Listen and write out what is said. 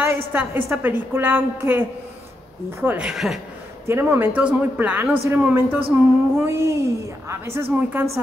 Esta película, aunque, híjole, tiene momentos muy planos, tiene momentos muy, a veces muy cansados.